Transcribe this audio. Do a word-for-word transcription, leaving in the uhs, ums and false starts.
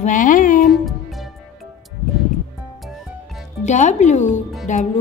Van. W. W.